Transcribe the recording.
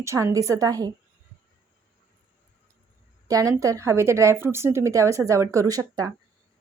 छान दिसत आहे. त्यानंतर हवे ते ड्रायफ्रूट्सने तुम्ही त्यावर सजावट करू शकता.